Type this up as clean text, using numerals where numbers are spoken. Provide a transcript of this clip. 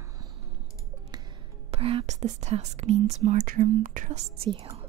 Perhaps this task means Marjoram trusts you.